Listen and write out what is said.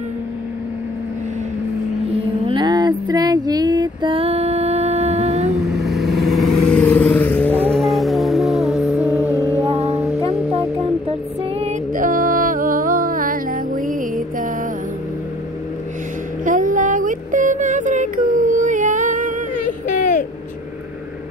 Y una estrellita. Canta, cantorcito, al agüita madre cuya.